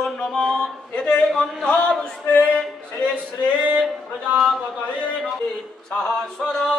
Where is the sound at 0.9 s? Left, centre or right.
Centre.